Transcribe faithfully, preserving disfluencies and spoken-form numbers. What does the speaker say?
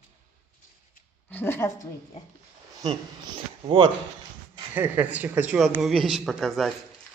Здравствуйте. Вот, хочу, хочу одну вещь показать.